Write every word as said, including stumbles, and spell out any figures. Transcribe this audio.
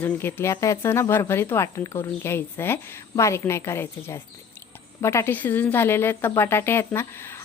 घेतले. आता याचं ना भरभरीत वाटण करून घ्यायचं आहे, बारीक नाही करायचं जास्त. बटाटे शिजून झालेले आहेत, तर बटाटे आहेत ना.